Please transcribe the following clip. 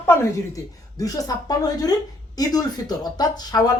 হিজরিতে, 256 হিজরির ঈদ উল ফিতর, অর্থাৎ শাওয়াল।